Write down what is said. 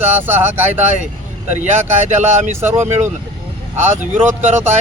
असा हा कायदा आहे. तर या कायद्याला आम्ही सर्व मिळून आज विरोध करत आहे.